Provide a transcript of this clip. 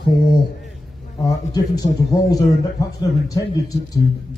For different sorts of roles they were perhaps never intended to.